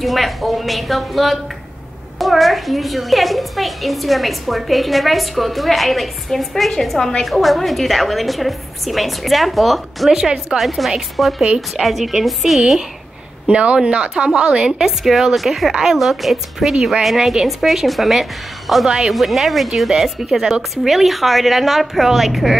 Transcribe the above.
Do my own makeup look. Or usually, I think it's my Instagram explore page. Whenever I scroll through it, I like see inspiration. So I'm like, oh, I want to do that. Wait, let me try to see my Instagram. Example, literally I just got into my explore page, as you can see. No, not Tom Holland. This girl, look at her eye look. It's pretty, right? And I get inspiration from it. Although I would never do this because it looks really hard and I'm not a pro like her.